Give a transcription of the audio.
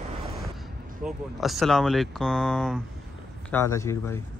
अस्सलाम वालेकुम, क्या हाल है शीर भाई?